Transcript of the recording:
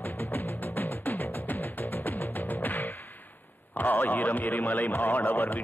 ஆயிரம் எரிமலை மாணவர்.